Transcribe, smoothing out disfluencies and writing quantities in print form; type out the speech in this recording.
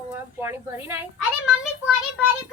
પાણી ભરીને આવી. અરે મમ્મી, પાણી ભરી.